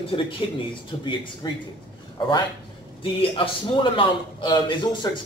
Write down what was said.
To the kidneys to be excreted. All right. A small amount is also